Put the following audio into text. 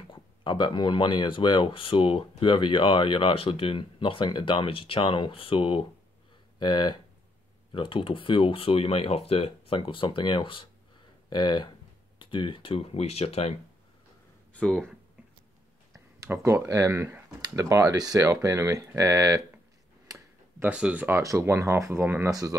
a bit more money as well. So whoever you are, you're actually doing nothing to damage the channel, so you're a total fool, so you might have to think of something else to do to waste your time. So I've got the battery set up anyway. This is actually one half of them and this is the